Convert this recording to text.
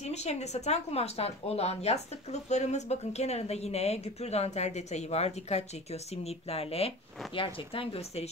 Hem de saten kumaştan olan yastık kılıflarımız. Bakın kenarında yine güpür dantel detayı var. Dikkat çekiyor simli iplerle. Gerçekten gösterişli.